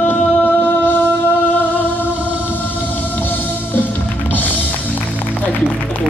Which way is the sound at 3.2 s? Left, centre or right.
Left.